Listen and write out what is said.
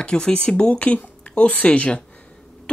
Aqui o Facebook, ou seja,